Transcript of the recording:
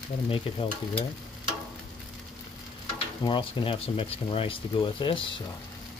Got to make it healthy, right? And we're also going to have some Mexican rice to go with this. So.